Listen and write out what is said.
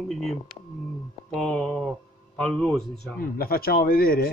Umidi, un po' paludosi, diciamo. La facciamo vedere?